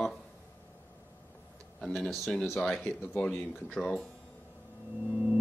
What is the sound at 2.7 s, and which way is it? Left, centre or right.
Speech, left.